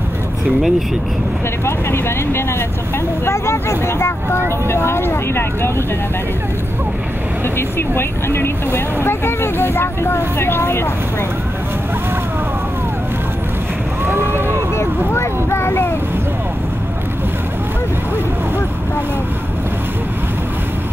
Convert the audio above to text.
C'est magnifique. Vous allez voir quand les baleines viennent à la surface, vous allez voir du blanc. Donc le blanc, c'est la gorge de la baleine. So if you see white underneath the whale, when it comes up to the surface, this is actually its throat. On a vu des grosses baleines. Grosses, grosses, grosses baleines.